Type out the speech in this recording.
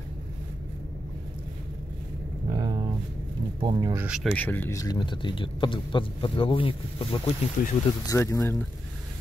Не помню уже, что еще из Limited идет. Подголовник, подлокотник, то есть вот этот сзади, наверное.